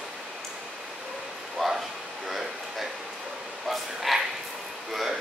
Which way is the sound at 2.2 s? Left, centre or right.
Centre.